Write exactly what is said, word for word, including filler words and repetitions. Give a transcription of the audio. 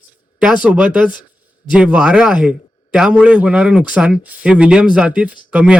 त्यासोबतच जे वारं आहे त्यामुळे होणारं नुकसान हे विलियम्स जातीत कमी.